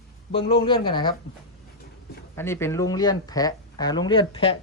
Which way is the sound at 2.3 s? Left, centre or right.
Centre.